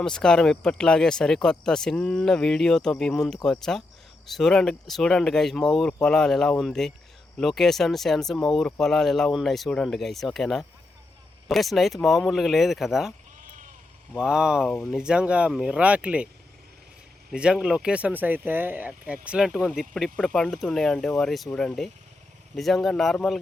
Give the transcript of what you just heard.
నమస్కారం. ఎప్పట్లాగే సరికొత్త చిన్న వీడియోతో మీ ముందుకు వచ్చా. చూడండి చూడండి గైస్, మా ఊరు పొలాలు ఎలా ఉంది, లొకేషన్ సెన్స్ మా ఊరు పొలాలు ఎలా ఉన్నాయి చూడండి గైస్, ఓకేనా? లొకేషన్ అయితే మామూలుగా లేదు కదా. వావ్, నిజంగా మిరాక్లే. నిజంగా లొకేషన్స్ అయితే ఎక్సలెంట్గా ఉంది. ఇప్పుడిప్పుడు పండుతున్నాయండి వరి చూడండి. నిజంగా నార్మల్.